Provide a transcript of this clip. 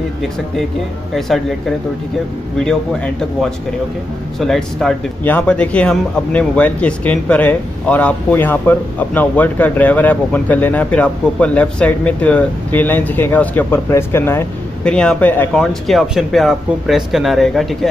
देख सकते हैं कि कैसा डिलीट करें। तो ठीक है, वीडियो को एंड तक वॉच करें। Okay, so let's start. यहाँ पर देखिए हम अपने मोबाइल की स्क्रीन पर है और आपको यहाँ पर अपना वर्ल्ड का driver app open कर लेना है। फिर आपको ऊपर लेफ्ट साइड में 3 लाइन दिखेगा, उसके ऊपर प्रेस करना है। फिर यहाँ पे अकाउंट्स के ऑप्शन पे आपको प्रेस करना रहेगा, ठीक है।